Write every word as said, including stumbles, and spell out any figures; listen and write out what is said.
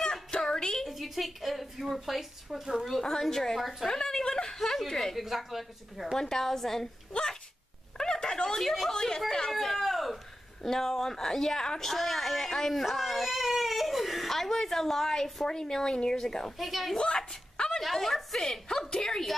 Thirty? If you take, uh, if you replace with her real a hundred. Parts, I'm not even a hundred. Exactly like a superhero. One thousand. What? I'm not that old. You're probably a thousand. No, I'm. Uh, yeah, actually, I, I'm. Uh, I was alive forty million years ago. Hey guys. What? I'm an guys. orphan. How dare you?